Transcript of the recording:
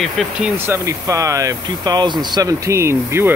1575, 2017 Buick.